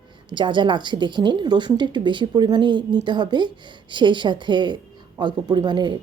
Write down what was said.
যা যা লাগছে দেখে নিন। রসুনটা একটু বেশি পরিমাণে নিতে হবে, সেই সাথে অল্প পরিমাণে।